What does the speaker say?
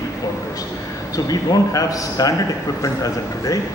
Quarters. So we don't have standard equipment as of today.